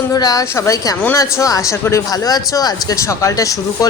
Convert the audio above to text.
বন্ধুরা, সবাই কেমন আছো? আশা করি ভালো আছো। আজকের সকালটা শুরু।